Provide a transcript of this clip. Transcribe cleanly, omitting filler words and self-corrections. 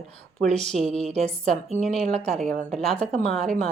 പുളിശ്ശേരി, രസം, ഇങ്ങനെയുള്ള കറികളുണ്ടല്ലോ, അതൊക്കെ മാറി മാറി.